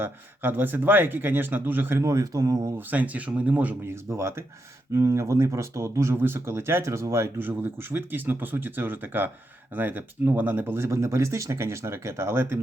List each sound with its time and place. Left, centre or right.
0.0 s speech: right
2.0 s speech: right
2.7 s speech: right
3.8 s speech: right
6.1 s speech: right
7.3 s speech: right
10.8 s speech: right